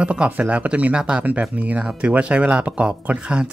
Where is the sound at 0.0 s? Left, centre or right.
Right.